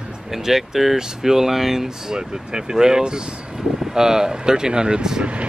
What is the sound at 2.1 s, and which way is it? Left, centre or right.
Speech, right.